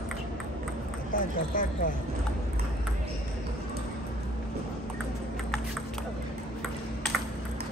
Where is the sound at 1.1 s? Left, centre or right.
Left.